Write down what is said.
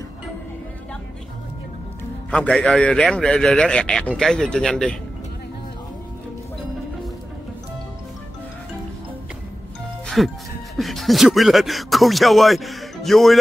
Không kệ, ráng ẹt ẹt một cái cho nhanh đi. Vui lên cô dâu ơi, vui lên.